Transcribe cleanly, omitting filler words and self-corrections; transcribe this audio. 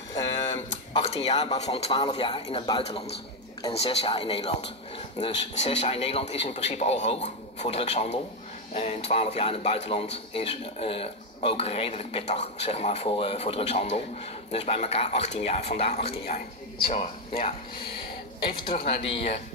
18 jaar, waarvan 12 jaar in het buitenland en 6 jaar in Nederland. Dus 6 jaar in Nederland is in principe al hoog voor drugshandel. En 12 jaar in het buitenland is ook redelijk pittig, zeg maar, voor drugshandel. Dus bij elkaar 18 jaar, vandaar 18 jaar. Zo. Ja. Even terug naar die